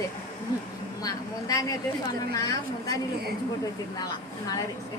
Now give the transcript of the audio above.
முந்தா நேற்று சொன்னா முந்தானியில முடிச்சு போட்டு வச்சிருந்தாலாம் மலர்.